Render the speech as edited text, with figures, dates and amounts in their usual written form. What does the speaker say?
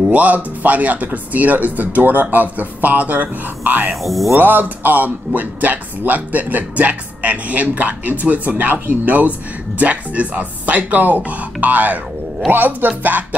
Loved finding out that Christina is the daughter of the father. I loved when Dex left it, the Dex and him got into it, so now he knows Dex is a psycho. I love the fact that